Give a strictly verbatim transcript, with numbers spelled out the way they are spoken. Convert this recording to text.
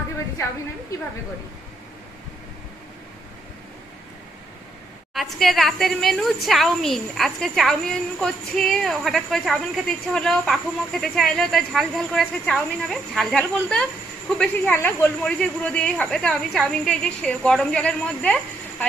ফাঁকিবাজি চাউমিন আমি কিভাবে করি। আজকে রাতের মেনু চাউমিন। আজকে চাউমিন করছি, হঠাৎ করে চাউমিন খেতে ইচ্ছে হলো, পাখুমো খেতে চাইলো, তাই ঝাল ঝাল করে আজকে চাউমিন হবে। ঝাল ঝাল বলতে খুব বেশি ঝাল না, গোলমরিচের গুঁড়ো দিয়েই হবে। তো আমি চাউমিনটা এই যে গরম জলের মধ্যে